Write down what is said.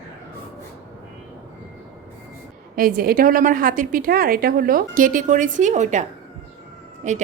এই যে এটা হলো আমার হাতের পিঠা, আর এটা হলো কেটে করেছি ওইটা, এটা।